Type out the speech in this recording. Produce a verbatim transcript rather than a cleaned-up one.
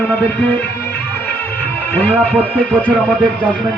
ওনাদেরকে। ওনারা প্রত্যেক বছর আমাদের জাজমেন্ট।